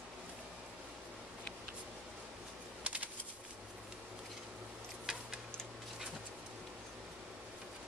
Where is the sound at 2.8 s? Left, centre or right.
Right.